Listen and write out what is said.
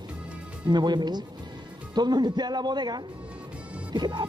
Y me voy a mi casa. Entonces me metí a la bodega. Dije, no,